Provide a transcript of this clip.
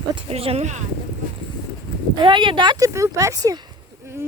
От Фірджан. Раня, да, ти пив пепсі?